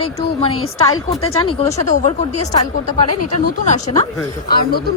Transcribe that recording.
একটু মানে স্টাইল করতে চান, এগুলোর সাথে ওভারকোট দিয়ে স্টাইল করতে পারেন। এটা নতুন আসে না? আর নতুন।